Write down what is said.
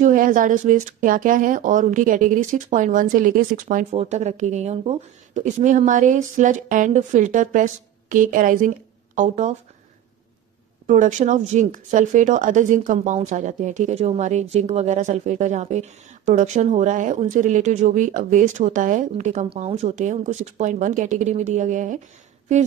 जो है hazardous waste क्या क्या है और उनकी कैटेगरी 6.1 से लेकर 6.4 तक रखी गई है उनको। तो इसमें हमारे sludge and filter press cake arising out of production of zinc sulphate और other zinc compounds आ जाते हैं, ठीक है। जो हमारे जिंक वगैरह सल्फेट का जहाँ पे प्रोडक्शन हो रहा है उनसे रिलेटेड जो भी वेस्ट होता है, उनके कंपाउंड्स होते हैं, उनको 6.1 कैटेगरी में दिया गया है। फिर।